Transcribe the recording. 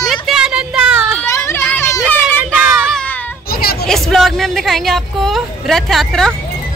नित्यानंदा, नित्यानंदा। इस ब्लॉग में हम दिखाएंगे आपको रथ यात्रा।